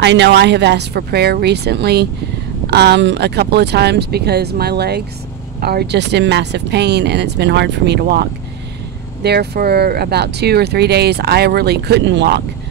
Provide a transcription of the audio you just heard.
I know I have asked for prayer recently a couple of times because my legs are just in massive pain and it's been hard for me to walk. There for about 2 or 3 days, I really couldn't walk.